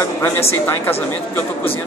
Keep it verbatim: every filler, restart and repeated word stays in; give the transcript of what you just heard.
Vai me aceitar em casamento porque eu tô cozinhando.